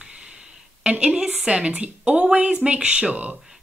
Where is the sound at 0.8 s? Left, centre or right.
Right.